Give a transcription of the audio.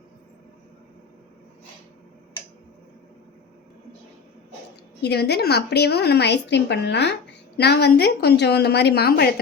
இது வந்து நம்ம அப்படியேவும் நம்ம ஐஸ்கிரீம் பண்ணலாம். நான் வந்து கொஞ்சம் இந்த மாதிரி மாம்பழத்தை